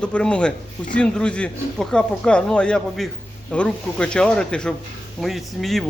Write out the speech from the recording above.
До перемоги. Усім, друзі, пока-пока. Ну, а я побіг грубку кочегарити, щоб моїй сім'ї.